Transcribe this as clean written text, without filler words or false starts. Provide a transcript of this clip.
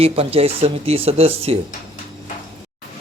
पंचायत समिती सदस्य.